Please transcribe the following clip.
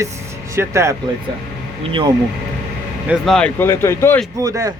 Ще теплиться у ньому. Не знаю, коли той дощ буде.